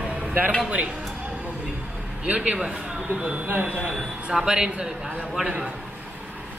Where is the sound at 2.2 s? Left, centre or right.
Right.